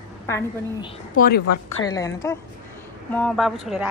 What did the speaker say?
पानी पनि पर्यो भर्खरैलाई, हेर्नु त। म बाबु छोडेर।